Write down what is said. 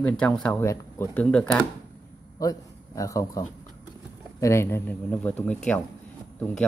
Bên trong sào huyệt của tướng Đờ Cát. Ôi, à không không. Đây đây, nó vừa tung cái kèo. Tung kèo.